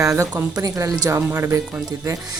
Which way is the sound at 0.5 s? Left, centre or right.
Right.